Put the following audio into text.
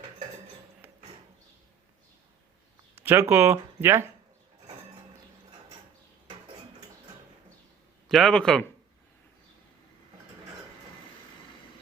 Jaco gel. Gel bakalım.